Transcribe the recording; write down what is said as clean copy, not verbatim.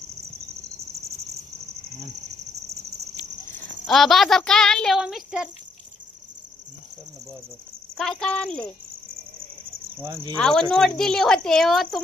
बाजार काय आणले हो मिस्टर? काय काय आणले? वांगी. अहो, नोट दिली होते हो.